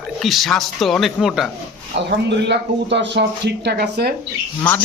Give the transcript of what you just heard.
কি স্বাস্থ্য, অনেক মোটা। আলহামদুলিল্লাহ, কবুতর সব ঠিকঠাক আছে। মাদি।